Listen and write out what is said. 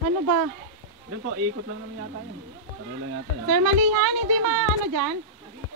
Ano ba? Doon po, iikot lang naman yata yun. Pareho lang yata yun. Sir Malihan, hindi ma ano dyan?